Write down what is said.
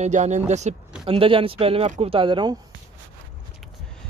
अंदर जाने से पहले मैं आपको बता दे रहा हूँ।